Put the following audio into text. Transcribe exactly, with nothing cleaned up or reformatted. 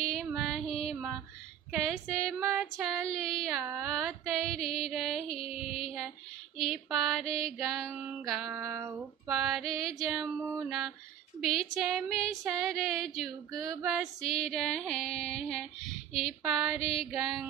महिमा, कैसे मछलिया तैर रही है। ई पार गंगा ऊपर जमुना, बीच में सरजुग बसी रहे हैं। ई पार गंगा।